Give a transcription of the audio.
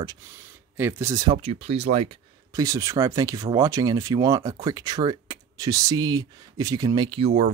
Hey, if this has helped you, please like, please subscribe. Thank you for watching. And if you want a quick trick to see if you can make your